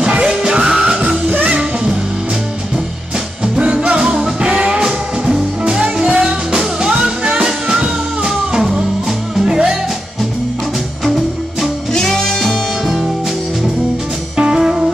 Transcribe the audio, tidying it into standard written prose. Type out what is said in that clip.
We gonna pick. We're gonna pick. Yeah, yeah, all night long. Yeah.